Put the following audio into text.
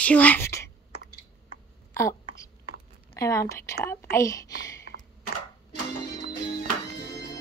She left. Oh, my mom picked her up.